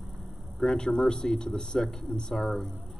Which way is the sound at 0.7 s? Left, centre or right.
Left.